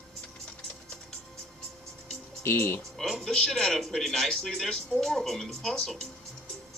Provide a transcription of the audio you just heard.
E. Well, this should add up pretty nicely. There's four of them in the puzzle.